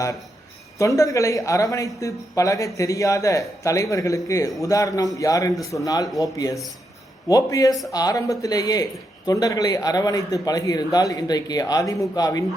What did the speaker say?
தொண்டர்களை அரவணைத்து பழக தெரியாத தலைவர்களுக்கு உதாரணம் யார் என்று சொன்னால் ஓபிஎஸ். ஓபிஎஸ் ஆரம்பத்திலேயே தொண்டர்களை அரவணைத்து பழகியிருந்தால் இன்றைக்கு அதிமுகவின்